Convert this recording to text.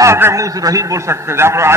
अपने मुंह से नहीं बोल सकते। आप।